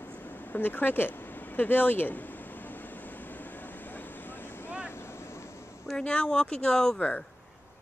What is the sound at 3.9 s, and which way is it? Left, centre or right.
Vehicle, left.